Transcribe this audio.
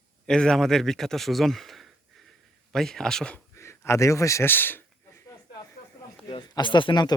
এই যে আমাদের বিখ্যাত সুজন ভাই, আসো, আধেও ভাই শেষ, আস্তে আস্তে নামতে।